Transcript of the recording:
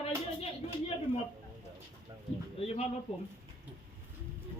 อะไรเยอะแยะเยอะแยะไปหมด โดยเฉพาะรถผม